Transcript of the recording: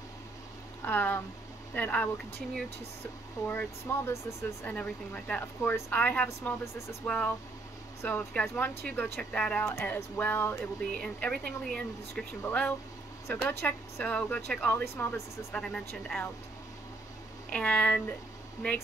Then I will continue to support small businesses and everything like that. Of course, I have a small business as well. So if you guys want to, go check that out as well. It will be in, everything will be in the description below. So go check all these small businesses that I mentioned out and make